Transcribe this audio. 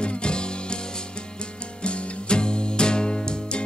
(no speech)